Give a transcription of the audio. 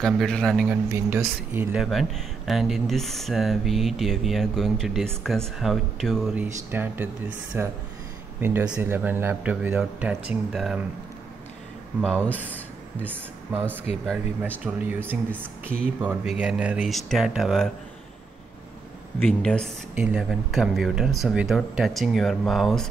Computer running on Windows 11, and in this video we are going to discuss how to restart this Windows 11 laptop without touching the mouse. This mouse keypad, we must only using this keyboard we can restart our Windows 11 computer. So without touching your mouse.